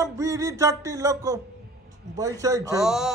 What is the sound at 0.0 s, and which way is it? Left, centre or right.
Music, centre.